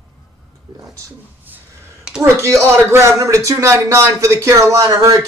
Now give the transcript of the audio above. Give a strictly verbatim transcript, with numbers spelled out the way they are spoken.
Rookie autograph number to two ninety-nine for the Carolina Hurricanes.